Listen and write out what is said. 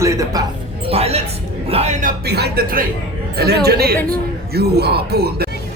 Clear the path. Pilots, line up behind the train. And engineers, you harpoon the